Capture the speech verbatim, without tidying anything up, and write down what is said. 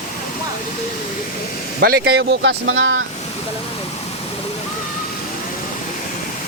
Balik kayo bukas mga.